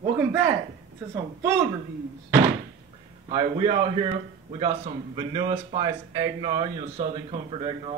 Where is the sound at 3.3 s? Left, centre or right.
Centre.